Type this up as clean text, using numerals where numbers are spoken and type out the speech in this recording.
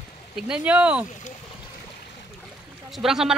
Tignan nyo. Sobrang sama.